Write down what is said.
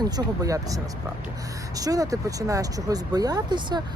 Нічого боятися насправді. Щойно ти починаєш чогось боятися,